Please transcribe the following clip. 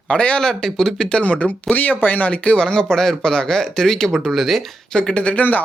அடையாள அட்டை புதுப்பித்தல் மற்றும் புதிய பயனாளிக்கு வழங்கப்பட இருப்பதாக தெரிவிக்கப்பட்டுள்ளது. ஸோ கிட்டத்தட்ட இந்த